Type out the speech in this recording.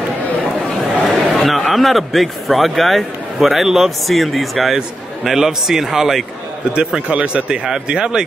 Now, I'm not a big frog guy, but I love seeing these guys, and I love seeing how like the different colors that they have. Do you have like